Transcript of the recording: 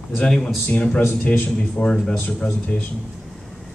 Has anyone seen a presentation before, investor presentation?